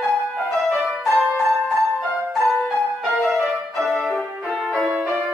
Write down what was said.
(no speech)